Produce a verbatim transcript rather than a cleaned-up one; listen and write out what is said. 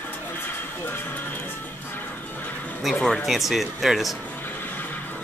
Lean forward, you can't see it. There it is.